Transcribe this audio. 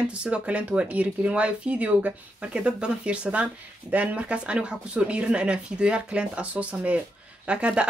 Sidoo kaleenta waa dhiirigelin, waayo videoga markay dad badan fiirsadaan, markaas ani waxaa kusoo dhiirana inaan videoyaal kaleenta aan soo sameeyo, laakiin hadda.